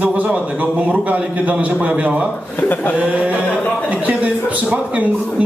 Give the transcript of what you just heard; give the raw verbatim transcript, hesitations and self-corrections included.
Zauważała tego, bo mrugali, kiedy ona się pojawiała. Eee, I kiedy przypadkiem